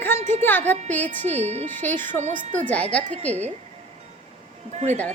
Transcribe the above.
এখান থেকে আঘাত পেয়েছি সেই সমস্ত জায়গা থেকে ঘুরে দাঁড়াতে।